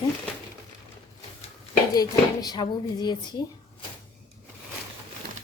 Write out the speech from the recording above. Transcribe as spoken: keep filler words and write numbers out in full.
এই যে এখানে আমি সাবু ভিজিয়েছি।